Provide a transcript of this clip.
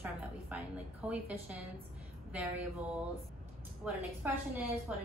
Term that we find, like coefficients, variables, what an expression is, what